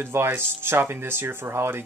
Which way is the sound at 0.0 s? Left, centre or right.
Right.